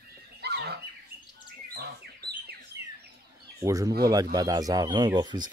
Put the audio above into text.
Hoje eu não vou lá debaixo das árvores não, igual fiz.